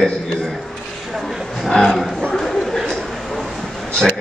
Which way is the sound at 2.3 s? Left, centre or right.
Centre.